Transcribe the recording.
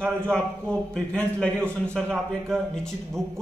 जो आपको प्रेफरेंस लगे उस अनुसार आप एक निश्चित बुक को।